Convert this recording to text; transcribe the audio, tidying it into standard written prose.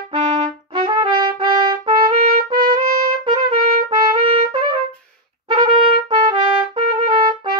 (no speech)